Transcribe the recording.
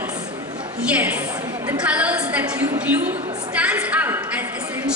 Yes, the colors that you glue stands out as essential.